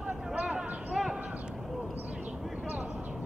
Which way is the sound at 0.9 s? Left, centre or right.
Centre.